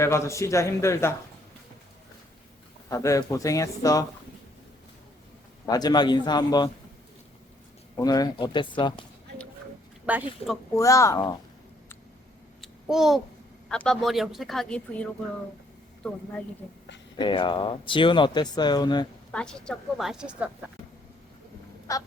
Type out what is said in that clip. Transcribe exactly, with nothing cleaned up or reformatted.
집에 가서 쉬자. 힘들다. 다들 고생했어. 마지막 인사 한번. 오늘 어땠어? 맛있었고요. 어. 꼭 아빠 머리 염색하기 브이로그로 또 만나게 돼요. 그래요. 지훈 어땠어요, 오늘? 맛있었고 맛있었다.